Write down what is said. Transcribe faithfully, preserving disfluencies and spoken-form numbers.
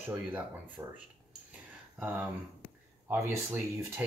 Show you that one first. Um, obviously, you've taken